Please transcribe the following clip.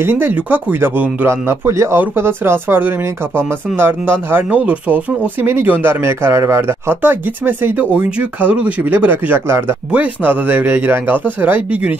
Elinde Lukaku'yu da bulunduran Napoli, Avrupa'da transfer döneminin kapanmasının ardından her ne olursa olsun Osimhen'i göndermeye karar verdi. Hatta gitmeseydi oyuncuyu kadro dışı bile bırakacaklardı. Bu esnada devreye giren Galatasaray bir gün